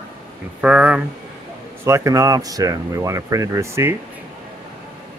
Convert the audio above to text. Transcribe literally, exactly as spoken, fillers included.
Confirm. Select an option. We want a printed receipt.